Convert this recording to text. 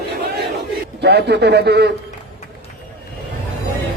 জাতীয়তাবাদী।